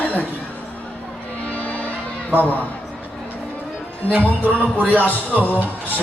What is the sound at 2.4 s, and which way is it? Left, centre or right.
Speech, left.